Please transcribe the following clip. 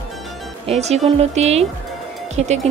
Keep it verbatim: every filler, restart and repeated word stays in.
এই চিকন লতি খেতে।